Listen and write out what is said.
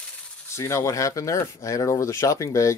See now what happened there? I had it over the shopping bag.